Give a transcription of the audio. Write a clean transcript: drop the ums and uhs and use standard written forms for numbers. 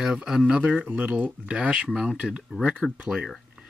Have another little dash-mounted record player.